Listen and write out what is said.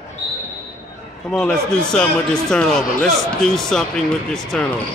Come on, let's do something with this turnover. Let's do something with this turnover.